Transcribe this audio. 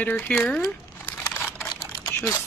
Here. Just